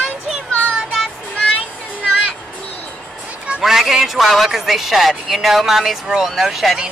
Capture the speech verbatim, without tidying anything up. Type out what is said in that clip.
Chihuahua, that's nice and not me. We're not getting a Chihuahua because they shed. You know mommy's rule, no shedding.